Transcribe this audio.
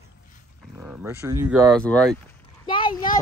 All right, make sure you guys like,